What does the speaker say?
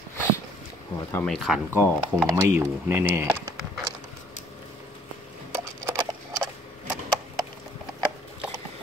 เพราะถ้าไม่ขันก็คงไม่อยู่แน่ๆ